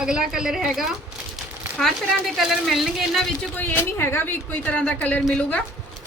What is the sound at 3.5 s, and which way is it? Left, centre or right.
A woman's voice, left.